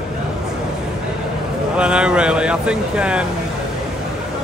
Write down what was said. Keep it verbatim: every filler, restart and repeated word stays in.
I don't know really. I think um,